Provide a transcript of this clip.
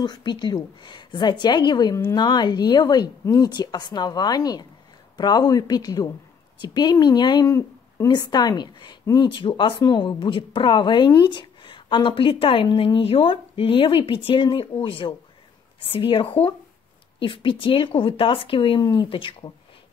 В петлю. Затягиваем на левой нити основания правую петлю. Теперь меняем местами. Нитью основы будет правая нить, а наплетаем на нее левый петельный узел сверху и в петельку вытаскиваем ниточку.